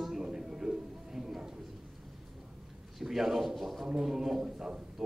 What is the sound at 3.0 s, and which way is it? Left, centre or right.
A man's voice, centre.